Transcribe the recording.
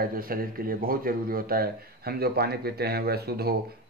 जो शरीर के लिए बहुत ज़रूरी होता है। हम जो पानी पीते हैं वह शुद्ध हो,